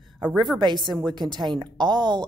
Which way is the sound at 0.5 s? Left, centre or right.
Right.